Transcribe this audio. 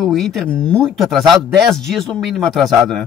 O Inter muito atrasado, 10 dias no mínimo atrasado, né?